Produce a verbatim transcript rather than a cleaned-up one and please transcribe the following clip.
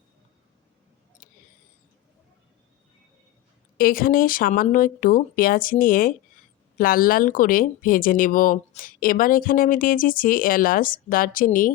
এখানে সামান্য একটু পেঁয়াজ নিয়ে লাল লাল করে ভেজে নেব। এবার এখানে আমি দিয়ে দিচ্ছি এলাচ, দারচিনি।